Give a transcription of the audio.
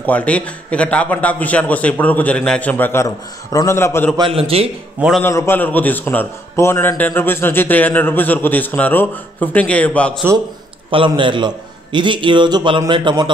Quality. ఇక top and top విషయానికి వస్తే ఇప్పటివరకు జరిగిన యాక్షన్ ప్రకారం 210 రూపాయల నుంచి 300 రూపాయల వరకు తీసుకున్నారు. 210 రూపీస్ నుంచి 300 రూపీస్ వరకు తీసుకున్నారు 15 KG box పలమనేరులో. ఇది ఈరోజు పలమనేరు టమోటా.